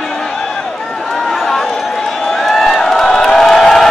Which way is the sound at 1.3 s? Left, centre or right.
Centre.